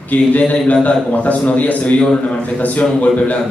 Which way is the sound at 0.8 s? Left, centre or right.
Left.